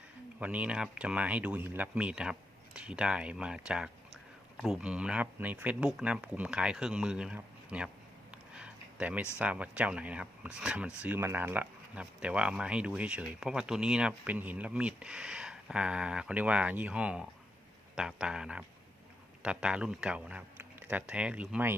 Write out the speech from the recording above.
วันนี้นะครับจะมาให้ดูหินลับมีดนะครับ ที่ได้มาจาก กลุ่มนะครับใน Facebook นะครับกลุ่มขายเครื่องมือนะครับนี่ครับ แต่ไม่ทราบว่าเจ้าไหนนะครับ มันซื้อมานานละนะครับ แต่ว่าเอามาให้ดูเฉยๆเพราะว่าตัวนี้นะครับเป็นหินลับมีด เขาเรียกว่ายี่ห้อ ตาตานะครับ ตาตารุ่นเก่านะครับแต่แท้หรือไม่